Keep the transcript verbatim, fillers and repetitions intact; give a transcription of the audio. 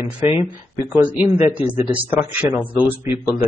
and fame, because in that is the destruction of those people that